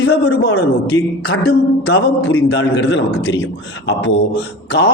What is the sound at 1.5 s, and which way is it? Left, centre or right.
A man's voice, left.